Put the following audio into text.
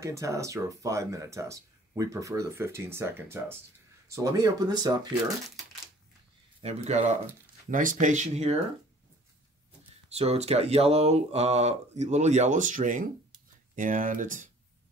Test or a 5-minute test. We prefer the 15-second test. So let me open this up here. And we've got a nice patient here. So it's got yellow, little yellow string, and it's